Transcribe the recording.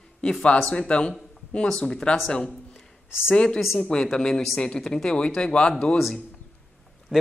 E faço então uma subtração. 150 menos 138 é igual a 12.